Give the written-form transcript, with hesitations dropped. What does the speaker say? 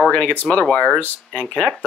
We're going to get some other wires and connect